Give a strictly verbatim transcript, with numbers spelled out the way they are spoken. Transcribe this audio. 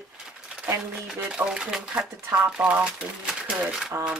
And leave it open, cut the top off, and you could um,